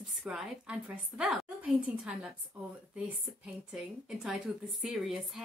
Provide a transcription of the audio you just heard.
Subscribe and press the bell. A painting time-lapse of this painting entitled The Serious Hare.